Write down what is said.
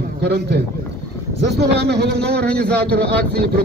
Карантин. За словами головного організатора акції.